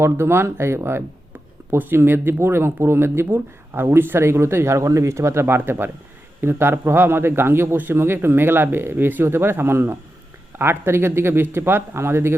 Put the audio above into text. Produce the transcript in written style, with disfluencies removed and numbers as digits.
বর্ধমান, পশ্চিম মেদিনীপুর এবং পূর্ব মেদিনীপুর আর উড়িষ্যার এইগুলোতে ঝাড়খণ্ডে বৃষ্টিপাতটা বাড়তে পারে। কিন্তু তার প্রভাব আমাদের গাঙ্গেয় পশ্চিমবঙ্গে একটু মেঘলা বেশি হতে পারে সামান্য। 8 তারিখের দিকে বৃষ্টিপাত আমাদের দিকে।